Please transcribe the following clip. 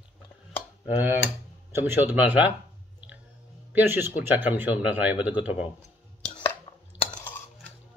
Co mi się odmraża? Piersi z kurczaka mi się odmrażają, będę gotował.